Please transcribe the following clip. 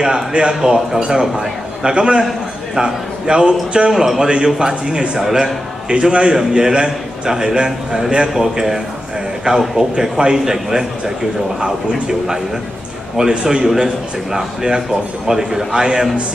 啊！呢一個舊生嘅牌。嗱咁咧，嗱有將來我哋要發展嘅時候咧，其中一樣嘢咧就係咧呢一個嘅教育局嘅規定咧，就係叫做校本條例咧。我哋需要咧成立呢一個我哋叫做 IMC。